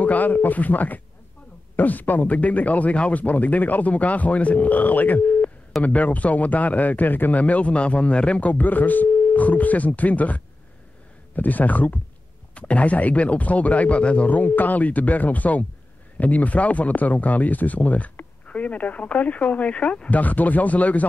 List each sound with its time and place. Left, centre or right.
0.0 s speech: left